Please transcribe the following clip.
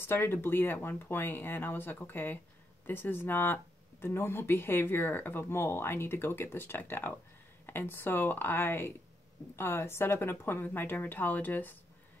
Started to bleed at one point, and I was like, okay, this is not the normal behavior of a mole. I need to go get this checked out. And so I set up an appointment with my dermatologist.